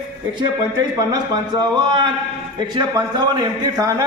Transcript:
145, 50, 55, 155 MT Thana.